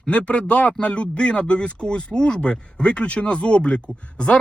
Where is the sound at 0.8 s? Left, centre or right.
Left.